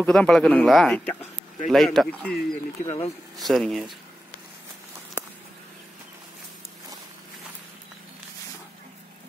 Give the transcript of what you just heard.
தான் பழக்கணுங்களா? லைட்டாக. குச்சி நிற்கிற அளவுக்கு. சரிங்க.